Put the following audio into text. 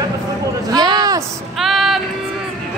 Yes.